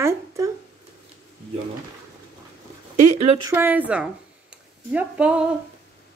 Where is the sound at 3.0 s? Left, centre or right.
Right.